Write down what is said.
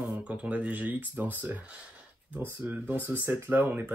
Quand on a des GX dans ce set là, on n'est pas